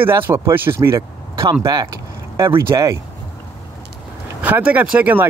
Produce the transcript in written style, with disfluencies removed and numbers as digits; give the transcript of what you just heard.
That's what pushes me to come back every day. I think I've taken like